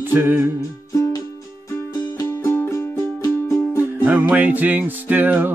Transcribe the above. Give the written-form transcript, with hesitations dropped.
Two. And waiting still.